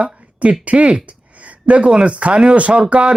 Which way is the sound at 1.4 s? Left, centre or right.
Right.